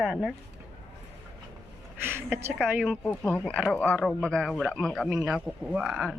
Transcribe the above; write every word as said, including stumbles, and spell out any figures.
Na. At saka yung po kung araw-araw baga wala man kaming nakukuhaan.